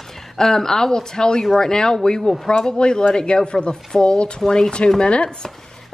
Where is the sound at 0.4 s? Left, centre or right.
Centre.